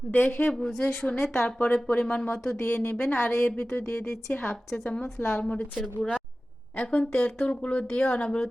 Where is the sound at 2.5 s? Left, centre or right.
Left.